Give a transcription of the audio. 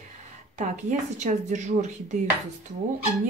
Так, я сейчас держу орхидею за ствол, и мне